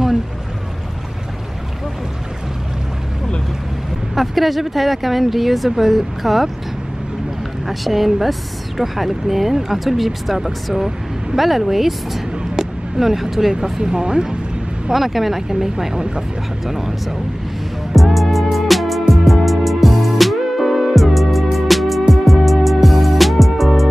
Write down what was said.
هون. على فكرة جبت هيدا كمان reusable cup عشان بس روح على لبنان على طول بجيب ستاربكس، so بلا ال waste لهم يحطوا لي ال coffee هون، وأنا كمان I can make my own coffee واحطهم هون. So.